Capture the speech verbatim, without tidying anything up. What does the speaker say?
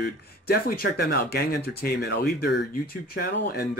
Definitely check them out, Gang Entertainment. I'll leave their YouTube channel and